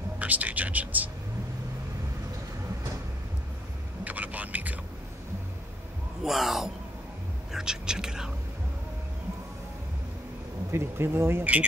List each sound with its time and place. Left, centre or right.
0.2 s speech: centre
4.0 s vehicle: centre
6.2 s speech: centre
7.5 s a sound: centre
10.7 s speech: right